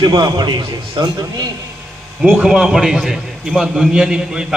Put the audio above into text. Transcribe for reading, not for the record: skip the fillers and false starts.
માં પડી છે, સંતની મુખમાં પડી છે. એમાં દુનિયાની કોઈ.